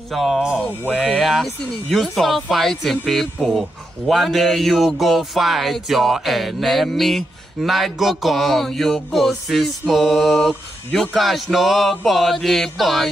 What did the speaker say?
Somewhere you stop fighting people. One day you go fight your enemy. Night go come, you go see smoke. You catch nobody, but.